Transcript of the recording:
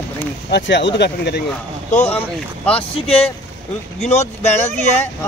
अच्छा, उद्घाटन करेंगे। तो हम आसी के विनोद बैणा जी है।